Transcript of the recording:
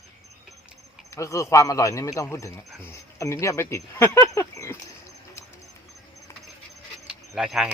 ก็คือความอร่อยนี่ไม่ต้องพูดถึงอะอันนี้เทียบไม่ติด ราชา